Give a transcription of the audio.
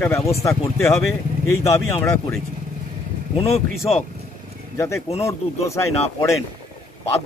ব্যবস্থা করতে হবে, এই দাবি আমরা করেছি। কোনো কৃষক যাতে কোনো দুর্দশায় না পড়েন।